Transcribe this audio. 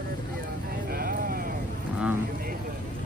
Wow.